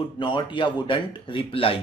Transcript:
Would not या wouldn't reply.